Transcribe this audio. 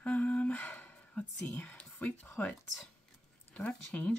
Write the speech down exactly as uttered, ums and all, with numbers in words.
Um, let's see. If we put, do I have change?